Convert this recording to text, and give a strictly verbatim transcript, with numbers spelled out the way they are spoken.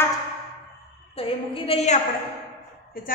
તો એ મૂકી દઈએ આપણે. કે.